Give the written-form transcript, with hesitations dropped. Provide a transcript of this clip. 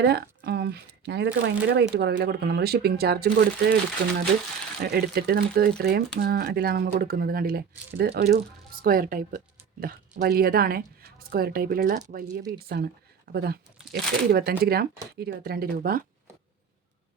ഞാനിതൊക്കെ ഭയങ്കര റേറ്റ് കുറവിലാണ് കൊടുക്കുന്നത്. നമ്മൾ ഷിപ്പിംഗ് ചാർജും കൊടുത്ത് എടുത്തിട്ട് നമുക്ക് ഇത്രയും ഇതിലാണ് നമ്മൾ കൊടുക്കുന്നത്. കണ്ടില്ലേ? ഇത് ഒരു സ്ക്വയർ ടൈപ്പ്, ഇതാ വലിയതാണ്. സ്ക്വയർ ടൈപ്പിലുള്ള വലിയ ബീഡ്സാണ്. അപ്പോൾ ഇതാ ഒക്കെ 25 ഗ്രാം 22 രൂപ.